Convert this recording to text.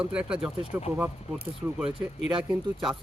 একটা যথেষ্ট প্রভাব পড়তে শুরু করেছে। এরা কিন্তু চাষি।